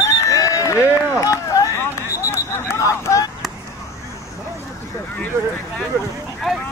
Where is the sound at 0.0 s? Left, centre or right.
Left.